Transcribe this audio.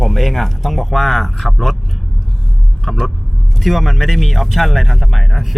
ผมเองอ่ะต้องบอกว่าขับรถที่ว่ามันไม่ได้มีออปชันอะไรทันสมัยนะ